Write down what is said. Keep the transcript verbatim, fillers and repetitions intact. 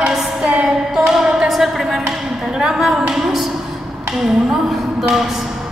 Este, todo lo que es el primer pentagrama, unimos uno, dos,